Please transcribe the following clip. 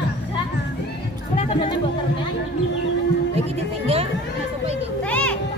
Iki ditinggal sapa iki?